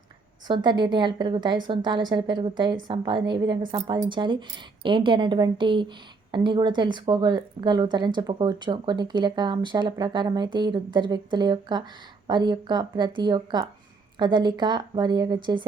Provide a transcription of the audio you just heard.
సొంత నిర్ణయాలు పెరుగుతాయి, సొంత ఆలోచనలు పెరుగుతాయి. సంపాదన ఏ విధంగా సంపాదించాలి ఏంటి అనేటువంటి అన్నీ కూడా తెలుసుకోగలుగుతారని చెప్పుకోవచ్చు. కొన్ని కీలక అంశాల ప్రకారం అయితే ఈ ఇద్దరు వ్యక్తుల యొక్క వారి యొక్క ప్రతి ఒక్క కదలిక, వారి యొక్క చేసే.